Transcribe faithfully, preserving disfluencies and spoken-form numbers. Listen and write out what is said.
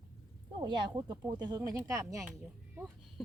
ก็ว่าอยากขุดกระปูแต่เฮิงเลยยังกล้ามใหญ่อยู่